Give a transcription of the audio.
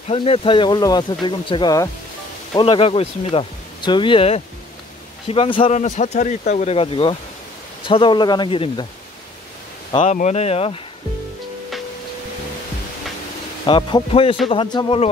8m에 올라와서 지금 제가 올라가고 있습니다. 저 위에 희방사라는 사찰이 있다고 그래가지고 찾아 올라가는 길입니다. 아, 머네요. 아, 폭포에서도 한참 올라와.